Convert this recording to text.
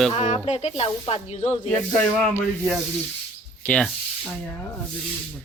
આ આપણે કેટલા ઉપાધિ જોજે. એક ગાય વાં મળી ગઈ આગળ. ક્યાં? અહીંયા આગળ રોડમાં.